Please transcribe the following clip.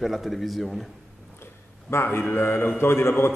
Per la televisione. Ma l'autore di Lavoro.